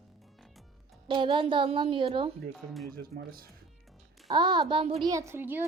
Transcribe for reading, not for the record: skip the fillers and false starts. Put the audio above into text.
Ben de anlamıyorum. Götürmeyeceğiz maalesef. Aa, ben burayı hatırlıyorum.